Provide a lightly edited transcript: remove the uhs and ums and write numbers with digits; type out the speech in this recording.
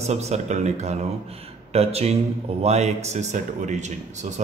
Of circle निकालो touching y axis at origin. So.